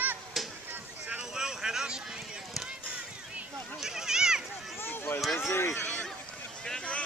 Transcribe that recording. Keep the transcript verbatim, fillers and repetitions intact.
Settle, Lou, head up. Good boy, Lizzie.